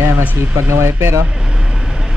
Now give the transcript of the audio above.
Ayan, masipag na wiper oh.